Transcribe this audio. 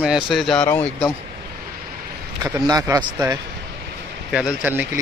मैं ऐसे जा रहा हूँ, एकदम खतरनाक रास्ता है पैदल चलने के लिए।